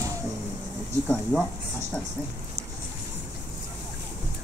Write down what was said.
次回は明日ですね。